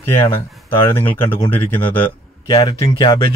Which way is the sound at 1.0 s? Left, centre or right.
Centre.